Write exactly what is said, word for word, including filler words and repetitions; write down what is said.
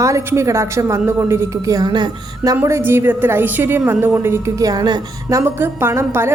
മഹാലക്ഷ്മി കടാക്ഷം വന്നുകൊണ്ടിരിക്കുകയാണ്. നമ്മുടെ ജീവിതത്തിൽ ഐശ്വര്യം വന്നുകൊണ്ടിരിക്കുകയാണ്. നമുക്ക് പണം പല.